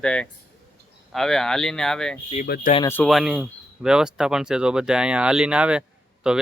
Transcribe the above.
આવે, હાલીને આવે, એ બધા એને સુવાની વ્યવસ્થા પણ છે. જો બધા અહીંયા હાલીને આવે તો.